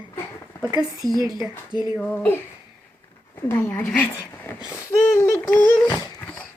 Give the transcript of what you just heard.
Bakın sihirli geliyor. Ben yardım edeyim. Sihirli değil.